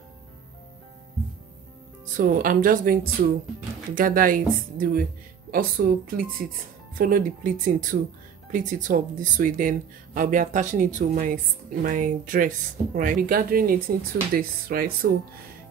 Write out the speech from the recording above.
So I'm just going to gather it the way, also pleat it, follow the pleating to pleat it up this way. Then I'll be attaching it to my dress, right? Be gathering it into this, right? So